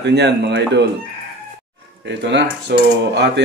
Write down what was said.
Yan mga idol. Ito na. So atin